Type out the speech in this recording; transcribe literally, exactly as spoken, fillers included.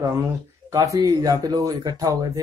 हम काफ़ी यहाँ पे लोग इकट्ठा हो गए थे।